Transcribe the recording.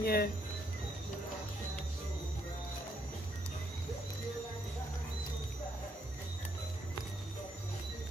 Yeah.